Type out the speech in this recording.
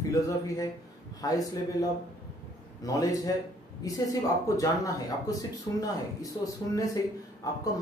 Philosophy है, highest level of knowledge है। इसे सिर्फ आपको जानना है, आपको सिर्फ सुनना है। इसको सुनने से आपका।